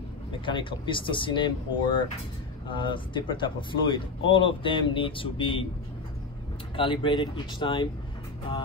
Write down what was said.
mechanical pistons in them or different type of fluid. All of them need to be calibrated each time.